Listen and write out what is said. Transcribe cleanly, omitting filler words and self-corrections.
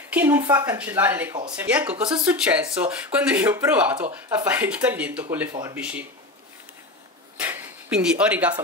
Che non fa cancellare le cose. E ecco cosa è successo quando io ho provato a fare il taglietto con le forbici. Quindi ho rigato.